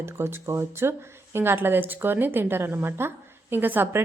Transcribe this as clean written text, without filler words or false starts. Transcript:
ఎత్తుకొచ్చుకోవచ్చు. ఇంకా అట్లా తెచ్చుకొని తింటారనమాట. ఇంకా సపరేట్.